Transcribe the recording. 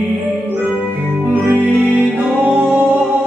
We know.